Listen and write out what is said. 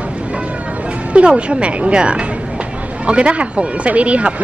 呢個好出名㗎，我記得係紅色呢啲盒。